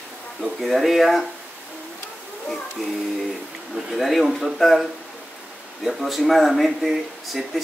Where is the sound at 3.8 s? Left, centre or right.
Centre.